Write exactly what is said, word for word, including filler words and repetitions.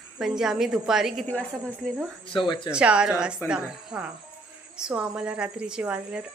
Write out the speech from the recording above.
म्हणजे आम्ही दुपारी किती वाजता बसलेलो? सव्वा चार. चार वाजता. पंधरा. हां, सो आम्हाला रात्रीचे वाजल्यात.